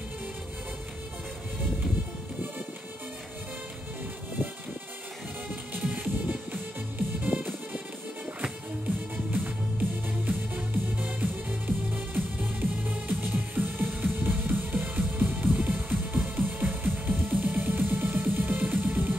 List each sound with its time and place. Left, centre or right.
5.8 s music: right
9.1 s music: right